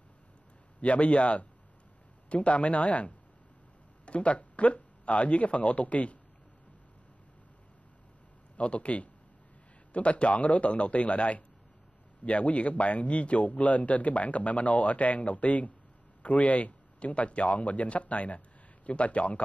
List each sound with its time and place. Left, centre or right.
0.7 s a man's voice: left
8.5 s a man's voice: left